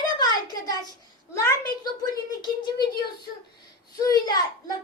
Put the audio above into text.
Merhaba arkadaşlar, Metropol'ün ikinci videosu suyla.